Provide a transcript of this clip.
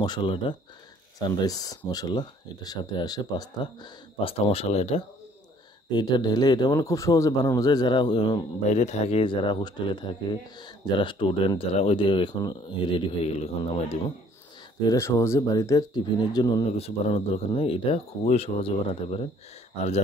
মশলাটা সানরাইজ মশলা, এটার সাথে আসে পাস্তা মশলা। এটা ঢেলে এটা মানে খুব সহজে বানানো যায়। যারা বাইরে থাকে, যারা হোস্টেলে থাকে, যারা স্টুডেন্ট, যারা ওই যে এখন রেডি হয়ে গেল, এখন নামাই দিব। তো এটা সহজে বাড়িতে টিফিনের জন্য অন্য কিছু বানানোর দরকার নেই, এটা খুবই সহজে বানাতে পারেন। আর যারা